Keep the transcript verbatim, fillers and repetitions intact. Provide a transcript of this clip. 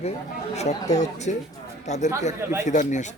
শর্ত হচ্ছে তাদেরকে একটি ফিদার নিয়ে আসতে।